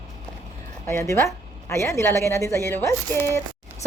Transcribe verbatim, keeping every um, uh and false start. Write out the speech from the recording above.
Ayan, di ba? Ayan, nilalagay natin sa yellow basket.